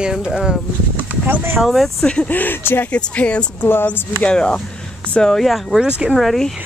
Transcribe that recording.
And helmets, jackets, pants, gloves, we got it all. So yeah, we're just getting ready.